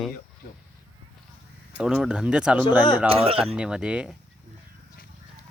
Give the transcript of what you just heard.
एवढे मोठे धंदे चालून राहिले राव चांदणीमध्ये.